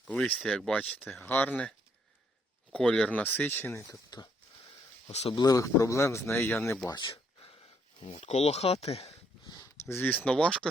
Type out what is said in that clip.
Листя, як бачите, гарне, колір насичений, тобто особливих проблем з нею я не бачу. От, коло хати, звісно, важко.